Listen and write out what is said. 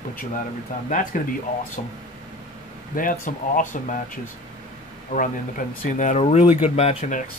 Butcher that every time. That's going to be awesome. They had some awesome matches around the independent scene. They had a really good match in NXT.